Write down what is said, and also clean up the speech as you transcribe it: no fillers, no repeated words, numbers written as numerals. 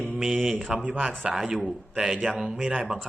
มีคำพิพากษาอยู่แต่ยังไม่ได้บังคับ